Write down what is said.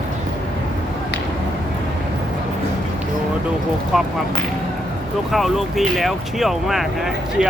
ดูครูครอบครับ ลูกเข้าลูกที่แล้วเชี่ยวมากนะเชีย